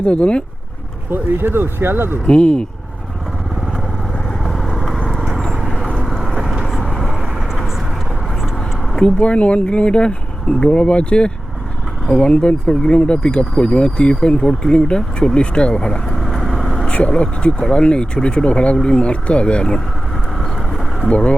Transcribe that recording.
তো না? এসে তো শিয়ালদা তো। 2.1 কিলোমিটার ড্রপ আছে, 1.4 kilometre pick up করেছি, মানে 3.4 কিলোমিটার, 40 টাকা ভাড়া। চলো, কিছু করার নেই, ছোটো ছোটো ভাড়াগুলি মারতে হবে এখন, বড়।